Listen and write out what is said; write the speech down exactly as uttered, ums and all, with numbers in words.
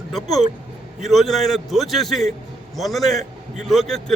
డబ్బు ఈ రోజున ఆయన దోచేసి మొన్ననే ఈ లోకేష్.